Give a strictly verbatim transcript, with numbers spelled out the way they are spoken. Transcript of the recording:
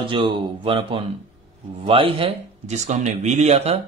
जो one upon Y है जिसको हमने v लिया था।